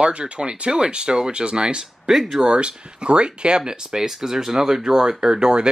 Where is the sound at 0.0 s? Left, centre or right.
Right.